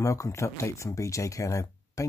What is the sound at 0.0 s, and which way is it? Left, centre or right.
Speech, left.